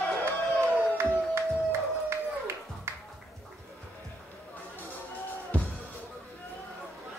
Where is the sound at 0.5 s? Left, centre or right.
Right.